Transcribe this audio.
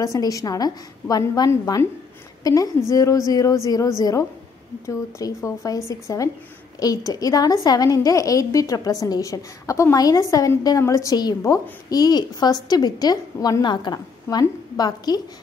റെപ്രസെൻറ്റേഷനാണ് 1 1 1, പിന്നെ 0 0 0 0 2 3 4 5 6 7 8. ഇതാണ് 7-ന്റെ 8 bit representation. അപ്പോൾ -7-ന്റെ നമ്മൾ ചെയ്യുമ്പോൾ ഈ ഫസ്റ്റ് ബിറ്റ് 1 ആക്കണം, 1, ബാക്കി.